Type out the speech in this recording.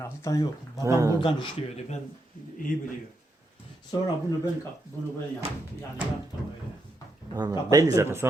Alttan yok. Babam buradan işliyordu. Ben iyi biliyorum. Sonra bunu ben yaptım. Yani yaptım öyle. Anladım. Belli zaten. Kapattım.